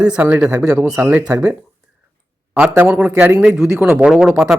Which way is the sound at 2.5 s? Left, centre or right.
Right.